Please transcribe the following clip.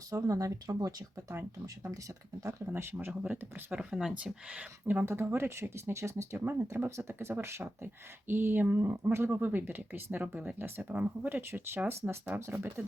Стосовно навіть робочих питань, тому що там десятка пентаклів, вона ще може говорити про сферу фінансів. І вам тут говорять, що якісь нечесності, обмани треба все-таки завершати. І, можливо, ви вибір якийсь не робили для себе. Вам говорять, що час настав зробити.